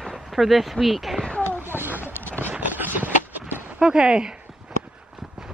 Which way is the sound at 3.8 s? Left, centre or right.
Centre.